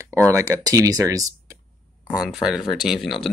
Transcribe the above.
Or like a TV series on Friday the 13th, you know, the